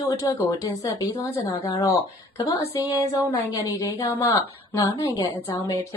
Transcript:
အတွက်ကိုတင်ဆက်ပေးသွားကြတာကတော့ကမ္ဘာအဆင်းရဲဆုံးနိုင်ငံတွေထဲကမှ5နိုင်ငံအကြောင်းပဲဖြစ်